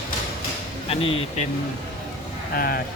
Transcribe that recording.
อันนี้เป็น